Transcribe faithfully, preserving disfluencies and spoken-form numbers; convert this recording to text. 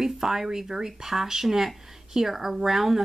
Fiery, very passionate here around the